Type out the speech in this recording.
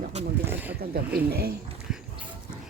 Ako maglakad pagkagabi na eh.